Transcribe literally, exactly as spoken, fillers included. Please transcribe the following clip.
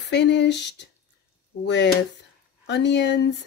Finished with onions.